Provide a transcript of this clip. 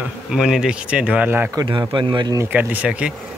मुनिदेखि चाहिँ धुवा लगाएको, धुवा पनि मैले निकालिसकेँ।